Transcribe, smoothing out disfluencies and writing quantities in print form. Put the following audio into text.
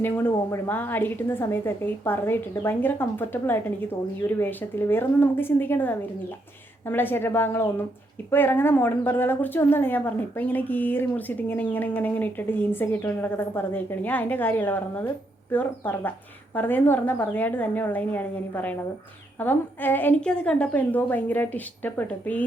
കൊണ്ട് പോകുമ്പോഴും ആ അടി കിട്ടുന്ന സമയത്തൊക്കെ ഈ പർദ്ദ ഇട്ടിട്ട് ഭയങ്കര കംഫർട്ടബിളായിട്ട് എനിക്ക് തോന്നി ഈ ഒരു വേഷത്തിൽ. വേറൊന്നും നമുക്ക് ചിന്തിക്കേണ്ടതാണ് വരുന്നില്ല. നമ്മളെ ശരീരഭാഗങ്ങളൊന്നും ഇപ്പോൾ ഇറങ്ങുന്ന മോഡേൺ പർദ്ദകളെ കുറിച്ച് ഒന്നുമല്ല ഞാൻ പറഞ്ഞത്. ഇപ്പോൾ ഇങ്ങനെ കീറി മുറിച്ചിട്ട് ഇങ്ങനെ ഇങ്ങനെ ഇങ്ങനെ ഇങ്ങനെ ഇട്ടിട്ട് ജീൻസൊക്കെ ഇട്ടുകൊണ്ട് നടക്കുന്നതൊക്കെ പർദ്ദയൊക്കെയാണ്. ഞാൻ അതിന്റെ കാര്യമല്ല പറഞ്ഞത്, പ്യുവർ പർദ്ദ. പർദ്ദയെന്ന് പറഞ്ഞാൽ പർദ്ദയായിട്ട് തന്നെ ഉള്ളതിനെയാണ് ഞാൻ ഈ പറയണത്. അപ്പം എനിക്കത് കണ്ടപ്പോൾ എന്തോ ഭയങ്കരമായിട്ട് ഇഷ്ടപ്പെട്ടു. ഇപ്പോൾ ഈ